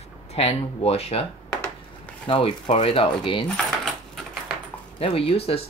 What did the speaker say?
10 washer. Now we pour it out again. Then we use the